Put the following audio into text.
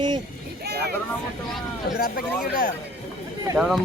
ওদের আব্বা কি নাকি ওটা? 13 নম্বর।